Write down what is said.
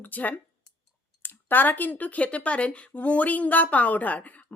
ভুগছেন তারা কিন্তু খেতে পারেন মোরিঙ্গা পাউডার।